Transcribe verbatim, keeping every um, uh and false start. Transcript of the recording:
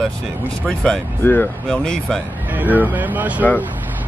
That shit. We street famous. Yeah. We don't need fame. Yeah. Man, my shoes.